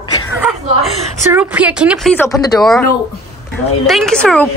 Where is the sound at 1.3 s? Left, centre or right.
Centre.